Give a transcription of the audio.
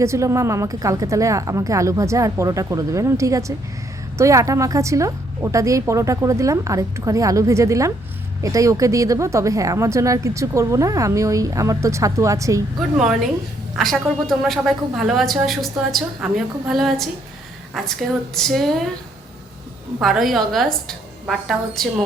গেছিলো, মা আমাকে কালকে তাহলে আমাকে আলু ভাজা আর পরোটা করে দেবে। বললাম ঠিক আছে। তো ওই আটা মাখা ছিল, ওটা দিয়েই পরোটা করে দিলাম, আর একটুখানি আলু ভেজে দিলাম, এটাই ওকে দিয়ে দেবো। তবে হ্যাঁ, আমার জন্য আর কিচ্ছু করবো না, আমি ওই আমার তো ছাতু আছেই। গুড মর্নিং, আশা করব তোমরা সবাই খুব ভালো আছো আর সুস্থ আছো। আমিও খুব ভালো আছি। আজকে হচ্ছে 12ই অগস্ট, বারটা হচ্ছে।